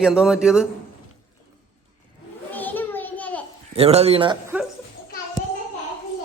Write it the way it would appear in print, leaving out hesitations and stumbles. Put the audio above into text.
എന്തോന്ന് പറ്റിയത്? എവിടാ വീണ?